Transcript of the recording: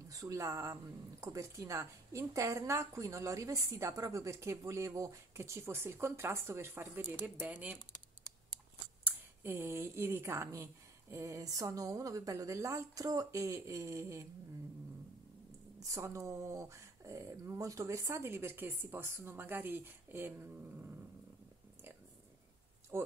Sulla copertina interna. Qui non l'ho rivestita proprio perché volevo che ci fosse il contrasto per far vedere bene i ricami. Sono uno più bello dell'altro e sono molto versatili perché si possono magari